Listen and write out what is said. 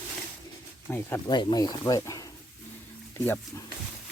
ไม่ขัดไว้ ไม่ขัดไว้ เทียบ